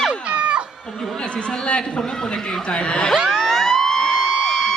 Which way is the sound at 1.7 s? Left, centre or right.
Left.